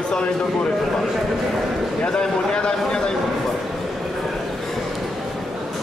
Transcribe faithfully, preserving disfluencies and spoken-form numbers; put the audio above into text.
Sobie do góry, Kuba. Nie daj mu, nie daj mu, nie daj mu, Kuba.